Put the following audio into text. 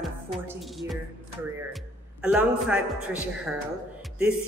A 40-year career. Alongside Patricia Hurl, this